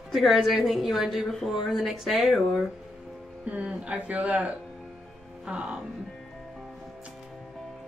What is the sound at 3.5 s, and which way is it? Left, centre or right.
Speech, right.